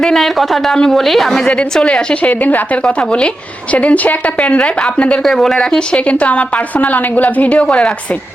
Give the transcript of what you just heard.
দিনের কথাটা আমি বলি, আমি যেদিন চলে আসি সেই দিন রাতের কথা বলি। সেদিন সে একটা পেন ড্রাইভ, আপনাদেরকে বলে রাখি, সে কিন্তু আমার পার্সোনাল অনেকগুলো ভিডিও করে রাখছে।